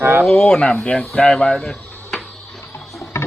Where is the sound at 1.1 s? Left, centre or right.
Left.